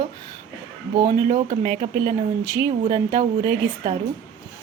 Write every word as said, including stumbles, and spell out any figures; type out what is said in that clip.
బోనులో ఒక మేకపిల్లను ఉంచి ఊరంతా ఊరేగిస్తారు.